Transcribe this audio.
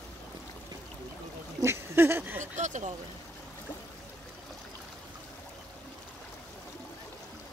끝까지 가고.